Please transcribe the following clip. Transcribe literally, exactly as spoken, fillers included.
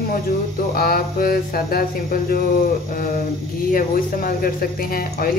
मौजूद तो आप सादा सिंपल जो घी है वो इस्तेमाल कर सकते हैं, ऑयल।